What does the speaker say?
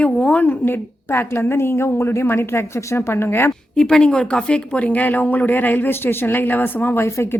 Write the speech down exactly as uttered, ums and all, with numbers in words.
Own net பேக்லேருந்து நீங்கள் உங்களுடைய மணி டிரான்சாக்ஷனை பண்ணுங்கள். இப்போ நீங்கள் ஒரு கஃபேக்கு போகிறீங்க, இல்லை உங்களுடைய ரயில்வே ஸ்டேஷனில் இலவசமாக வைஃபை.